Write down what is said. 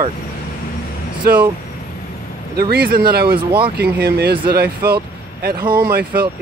So the reason that I was walking him is that I felt at home, I felt